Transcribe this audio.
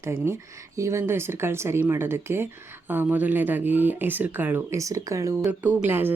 ಇದ್ದೀನಿ. ಈ ಒಂದು ಹೆಸರು ಕಾಳು ಸರಿ ಮಾಡೋದಕ್ಕೆ ಮೊದಲನೇದಾಗಿ ಹೆಸರು ಕಾಳು 2 ಗ್ಲಾಸಸ್.